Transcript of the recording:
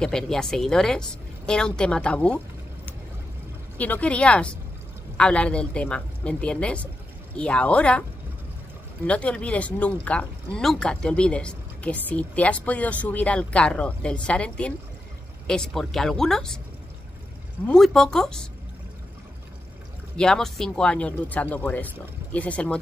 Que perdías seguidores, era un tema tabú y no querías hablar del tema, ¿me entiendes? Y ahora, no te olvides nunca, nunca te olvides que si te has podido subir al carro del sharenting es porque algunos, muy pocos, llevamos 5 años luchando por esto. Y ese es el motivo.